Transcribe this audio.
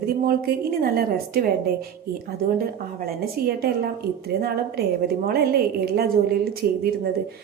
മോൾക്ക് ഇനി നല്ല റെസ്റ്റ് വേണ്ടേ? അതുകൊണ്ട് അവളെന്നെ ചെയ്യട്ടെ എല്ലാം. ഇത്രയും നാളും രേവതി മോളല്ലേ എല്ലാ ജോലികളും ചെയ്തിരുന്നത്.